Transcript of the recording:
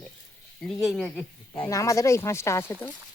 লিগেই নিয়েছে। না, আমাদেরও এই ফাঁসটা আছে তো।